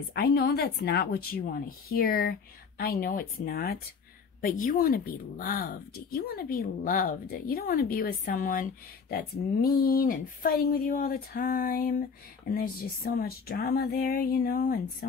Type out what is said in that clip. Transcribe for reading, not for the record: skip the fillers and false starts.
I know that's not what you want to hear. I know it's not, but you want to be loved. You want to be loved. You don't want to be with someone that's mean and fighting with you all the time. And there's just so much drama there, and so